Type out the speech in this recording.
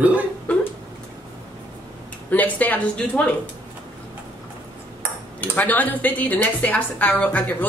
Really? Mm-hmm. Next day I just do 20. Yeah. If I know I do 50, the next day I get really